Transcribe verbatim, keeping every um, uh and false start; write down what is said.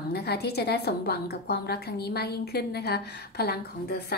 นะคะ ที่จะได้สมหวังกับความรักครั้งนี้มากยิ่งขึ้นนะคะ พลังของ The Sun.